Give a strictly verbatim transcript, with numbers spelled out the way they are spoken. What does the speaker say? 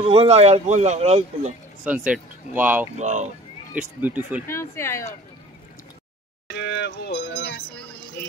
Phone लाओ यार, phone लाओ राहुल, फोन लाओ। Sunset, wow. Wow. It's beautiful. कहाँ से आए हो आप? वो।